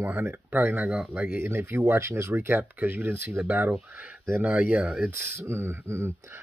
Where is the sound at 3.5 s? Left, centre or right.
Right.